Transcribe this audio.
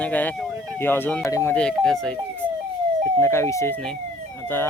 काय ही अजून गाडीमध्ये एकट्याच आहेत, तिथनं काय विशेष नाही आता.